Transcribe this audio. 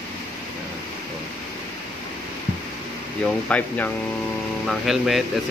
Ayan, so, yung type niyang ng helmet is